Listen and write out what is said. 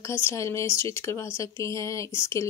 Style में stitch करवा सकती हैं। इसके लिए।